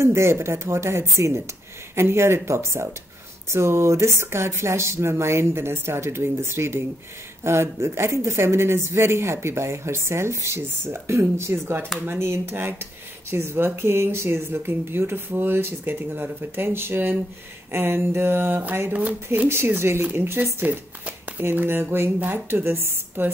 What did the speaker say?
There, but I thought I had seen it, and here it pops out. So this card flashed in my mind when I started doing this reading. I think the feminine is very happy by herself. She's got her money intact. She's working. She's looking beautiful. She's getting a lot of attention. And I don't think she's really interested in going back to this person.